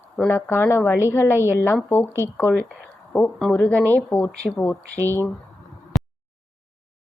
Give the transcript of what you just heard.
உனக்கான வழிகளை எல்லாம் போக்கிக்கொள். ஓ முருகனே போற்றி போற்றி.